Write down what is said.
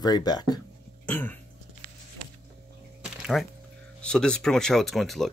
Very back. All right, so this is pretty much how it's going to look.